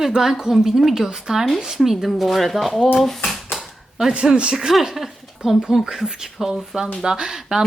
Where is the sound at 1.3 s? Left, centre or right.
Centre.